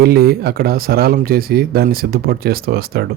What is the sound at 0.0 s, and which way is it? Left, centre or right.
Speech, right.